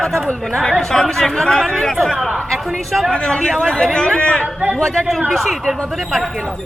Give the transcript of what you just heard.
কথা বলবো না, আপনি সামলাতে পারবেন তো? এখন এইসব খালি আওয়াজ দেবেন না। 2024-এ ইটের বদলে পাটকেল হবে।